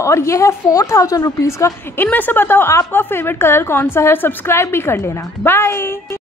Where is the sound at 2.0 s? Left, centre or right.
Left.